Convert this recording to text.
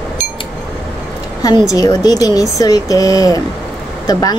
Hamji o didi ni sulte to bang.